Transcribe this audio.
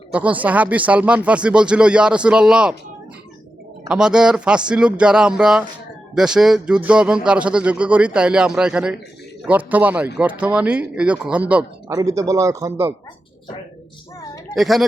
তখন সাহাবী সালমান ফার্সি বলছিল, ইয়া রাসূলুল্লাহ, আমাদের ফার্সি লোক যারা আমরা দেশে যুদ্ধ এবং কারোর সাথে যুদ্ধ করি, তাইলে আমরা এখানে গর্ত বানাই। গর্ত মানে এই যে খন্দক, আরবিতে বলা হয় খন্দক। এখানে।